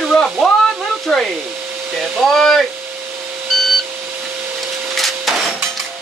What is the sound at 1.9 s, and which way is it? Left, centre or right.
Hair dryer, centre.